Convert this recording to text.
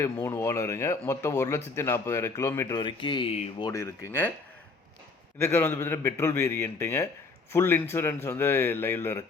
மூணு ஓனருங்க. மொத்தம் 1,40,000 கிலோமீட்டர் வரைக்கும் ஓடி இருக்குங்க. இந்த கார் வந்து பார்த்தீங்கன்னா பெட்ரோல் வேரியண்ட்டுங்க. ஃபுல் இன்சூரன்ஸ் வந்து லைவில் இருக்குது.